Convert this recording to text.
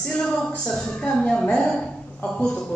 Σύλλογο, ξαφνικά μια μέρα ακούω το